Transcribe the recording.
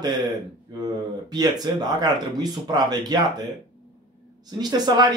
Piețe, da, care ar trebui supravegheate, sunt niște salarii.